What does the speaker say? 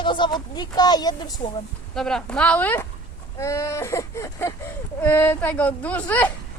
Zawodnika jednym słowem. Dobra, mały. Tego duży.